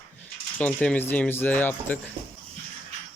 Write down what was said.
Son temizliğimizi de yaptık.